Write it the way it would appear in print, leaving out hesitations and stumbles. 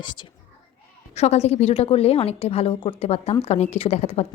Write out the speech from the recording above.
এসেছি। সকাল থেকে ভিডিওটা করলে অনেকটাই ভালো করতে পারতাম, কারণ অনেক কিছু দেখাতে পারতাম।